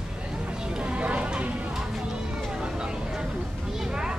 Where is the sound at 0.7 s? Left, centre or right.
Right.